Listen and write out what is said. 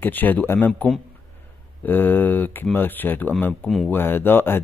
كتشاهدوا امامكم، كما تشاهدوا امامكم هو هذا.